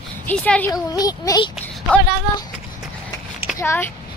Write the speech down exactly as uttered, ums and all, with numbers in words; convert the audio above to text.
He said he'll meet me or whatever. So.